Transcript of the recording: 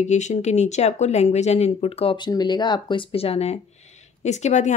Navigation के नीचे आपको language and input का ऑप्शन मिलेगा, आपको इस पे जाना है। इसके बाद यहाँ।